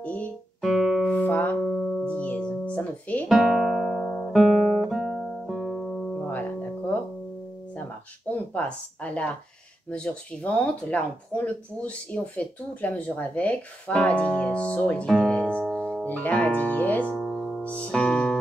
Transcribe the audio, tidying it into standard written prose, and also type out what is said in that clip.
Et Fa dièse. Ça nous fait... Voilà, d'accord? Ça marche. On passe à la mesure suivante. Là, on prend le pouce et on fait toute la mesure avec. Fa dièse, Sol dièse, La dièse, Si.